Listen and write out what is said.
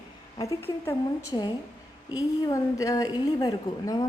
ಅದಕ್ಕಿಂತ ಮುಂಚೆ ಈ ಒಂದು ಇಲ್ಲಿವರೆಗೂ.